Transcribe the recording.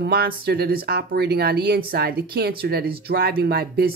Monster that is operating on the inside, the cancer that is driving my business.